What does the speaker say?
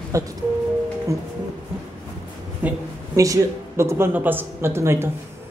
あと、ね、26番のバス乗ってないと。